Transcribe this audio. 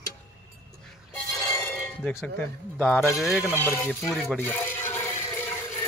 देख सकते हैं धार है जो एक नंबर की है, पूरी बढ़िया।